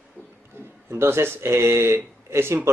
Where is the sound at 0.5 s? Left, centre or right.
Right.